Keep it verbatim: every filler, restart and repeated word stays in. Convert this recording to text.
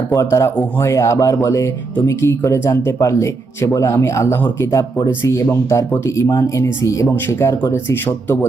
তারপর তারা উভয়ে আবার বলে, তুমি কি করে জানতে পারলে? সে বলে, আমি আল্লাহর কিতাব পড়েছি এবং তার প্রতি ঈমান এনেছি এবং স্বীকার করেছি সত্য বলে।